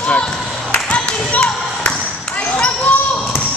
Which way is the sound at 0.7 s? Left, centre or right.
Left.